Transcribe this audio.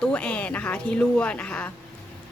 ตู้แอร์นะคะที่รั่วนะคะ